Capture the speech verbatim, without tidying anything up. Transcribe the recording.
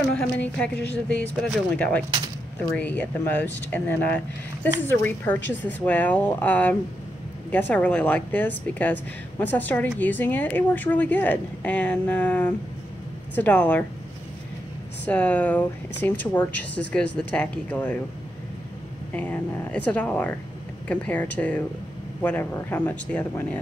Don't know how many packages of these, but I only got like three at the most. And then I, this is a repurchase as well. Um, I guess I really like this because once I started using it, it works really good. And um, it's a dollar. So it seems to work just as good as the tacky glue. And uh, it's a dollar compared to whatever, how much the other one is.